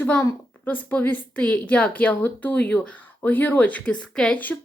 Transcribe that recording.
Вам розповісти, як я готую огірочки з кетчупом.